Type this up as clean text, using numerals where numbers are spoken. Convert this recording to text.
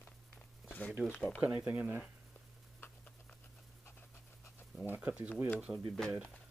See if I can do this without cutting anything in there. I don't want to cut these wheels, that'd be bad.